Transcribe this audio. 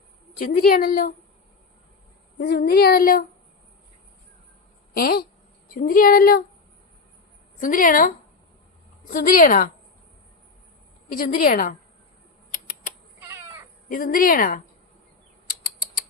ചുന്ദരിയാണല്ലോ, ഇത് ചുന്ദരിയാണല്ലോ. ചുന്ദരിയാണല്ലോ. സുന്ദരിയാണോ? സുന്ദരിയാണോ? ഈ ചുന്ദരിയാണോ? ഈ സുന്ദരിയാണോ?